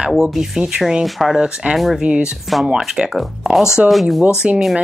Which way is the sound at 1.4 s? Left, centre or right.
Centre.